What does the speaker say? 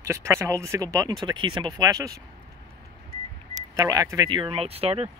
Just press and hold the single button till the key symbol flashes. That'll activate your remote starter.